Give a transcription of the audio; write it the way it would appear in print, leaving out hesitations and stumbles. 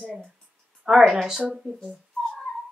All right, now show the people.